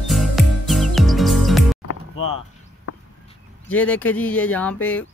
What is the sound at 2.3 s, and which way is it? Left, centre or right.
Chop, left.